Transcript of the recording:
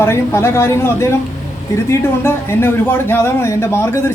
പറയും. പല കാര്യങ്ങളും അദ്ദേഹം തിരുത്തിയിട്ടുമുണ്ട്. എന്നെ ഒരുപാട്, ഞാൻ അതാണ് എന്റെ മാർഗദർശി.